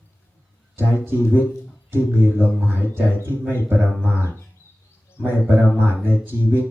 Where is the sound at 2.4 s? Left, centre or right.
Left.